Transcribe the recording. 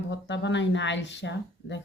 ভর্তা বানাই না, আইলসা। দেখো।